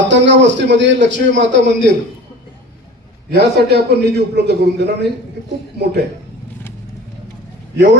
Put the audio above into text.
मातंगा वस्तीमध्ये लक्ष्मी माता मंदिर यासाठी आपण निधी उपलब्ध करून दिला नाही, हे खूप मोठे आहे. एवढं.